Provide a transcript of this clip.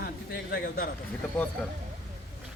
तिथे एक जागेवर दारात. इथं पॉज करा.